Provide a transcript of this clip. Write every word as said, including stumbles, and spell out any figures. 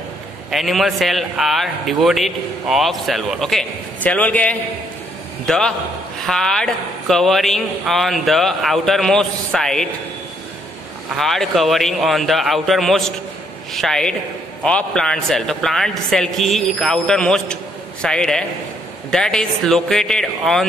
Animal cell are devoid of cell wall. Okay, cell wall क्या है? The hard covering on the outermost side, hard covering on the outermost side of plant cell. तो plant cell की ही एक outer most side है, that is located on.